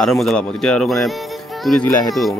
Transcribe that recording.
আৰু মজা পাব তেতিয়া। আৰু মানে টুৰিষ্টগিলা আহেতো।